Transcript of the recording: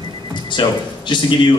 So just to give you